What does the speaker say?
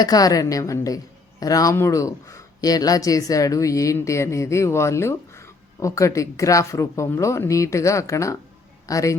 దండకారణ్యం అండి. రాముడు ఎలా చేశాడు ఏంటి అనేది వాళ్ళు ఒకటి గ్రాఫ్ రూపంలో నీట్గా అక్కడ అరేంజ్.